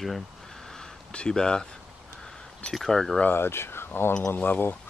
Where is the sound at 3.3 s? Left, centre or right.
Left.